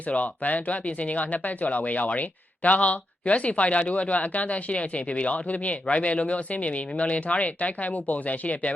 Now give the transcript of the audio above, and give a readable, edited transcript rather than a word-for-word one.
ဆိုတော့ဗန်အတွက်ပြင်ဆင်ခြင်းက2ပတ်ကျော်လောက်ပဲရပါတယ်။ဒါဟာ UFC Fighter 2အတွက်အကန့်အသတ်ရှိတဲ့အချိန်ဖြစ်ပြီးတော့အထူးသဖြင့် Rival လိုမျိုးအဆင့်မြင့်ပြီးမမျှော်လင့်ထားတဲ့တိုက်ခိုက်မှုပုံစံရှိတဲ့ပြိုင်